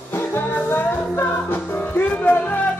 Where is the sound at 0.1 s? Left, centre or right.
Left.